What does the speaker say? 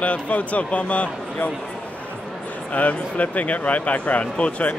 A photobomber, yo. Flipping it right back round, portrait